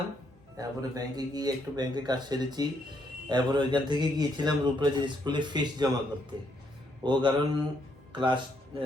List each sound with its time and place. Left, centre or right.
0.5 s a man's voice: centre
7.0 s a man's voice: centre